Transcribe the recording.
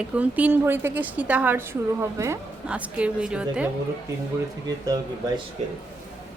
আলাইকুম। 3 ভরি থেকে সীতাহার শুরু হবে আজকের ভিডিওতে। দেখাবো 3 ভরি থেকে, তাও কি 22 ক্যারেট।